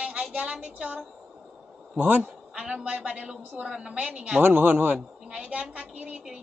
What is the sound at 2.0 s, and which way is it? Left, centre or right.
Speech, right.